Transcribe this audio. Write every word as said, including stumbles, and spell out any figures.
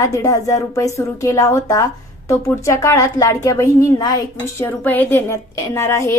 दीड हजार रुपये सुरू केला होता, तो पुढच्या काळात लाडक्या बहिणींना एकवीसशे रुपये देण्यात येणार आहे.